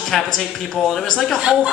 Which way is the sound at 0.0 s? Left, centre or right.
Centre.